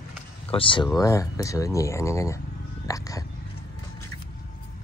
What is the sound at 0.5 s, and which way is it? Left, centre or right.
Speech, centre.